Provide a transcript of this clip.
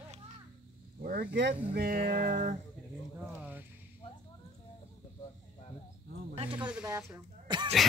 We're getting there. Getting dark. I have to go to the bathroom.